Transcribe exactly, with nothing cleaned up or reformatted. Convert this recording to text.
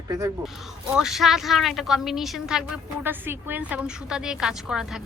অসাধারণ একটা কম্বিনেশন থাকবে, পুরোটা সিকোয়েন্স এবং সুতা দিয়ে কাজ করা থাকবে।